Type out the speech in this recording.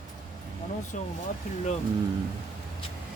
아노송, 아필름.